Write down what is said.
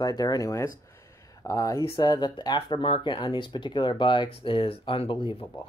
There anyways. He said that the aftermarket on these particular bikes is unbelievable.